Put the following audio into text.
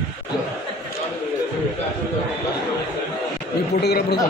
मी photographer.